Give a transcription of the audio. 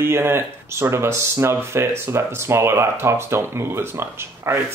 in it, sort of a snug fit so that the smaller laptops don't move as much. All right,